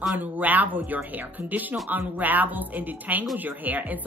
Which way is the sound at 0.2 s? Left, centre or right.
Right.